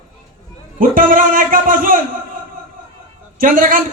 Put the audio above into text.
Uttamrao नायकापासून Chandrakant.